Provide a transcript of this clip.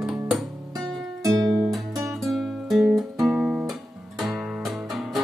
(no speech)